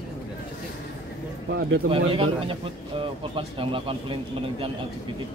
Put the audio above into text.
Pak, ada temuan kan menyebut korban sedang melakukan penelitian LGBT.